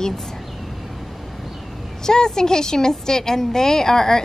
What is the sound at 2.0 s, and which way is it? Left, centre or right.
A woman's voice, left.